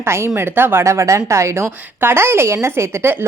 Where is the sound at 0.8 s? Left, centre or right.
Right.